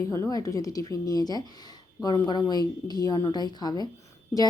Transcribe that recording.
হলেও একটু যদি টিফিন নিয়ে যায়, গরম গরম ওই ঘি অন্নটাই খাবে। যাই।